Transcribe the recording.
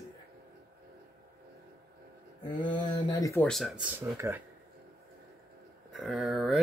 94 cents. Okay. All right.